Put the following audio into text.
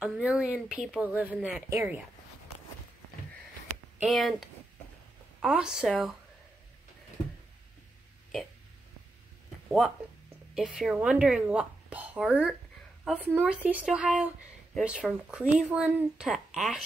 A million people live in that area. And also, if you're wondering what part of Northeast Ohio, it was from Cleveland to